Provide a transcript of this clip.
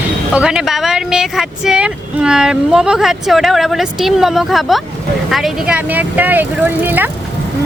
ওখানে বাবার মেয়ে খাচ্ছে, মোমো খাচ্ছে ওরা বলে স্টিম মোমো খাবো। আর এইদিকে আমি একটা এগরোল নিলাম।